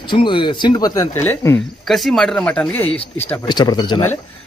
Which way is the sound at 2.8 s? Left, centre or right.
Left.